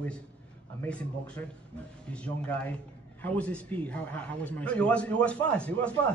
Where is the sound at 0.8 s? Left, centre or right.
Centre.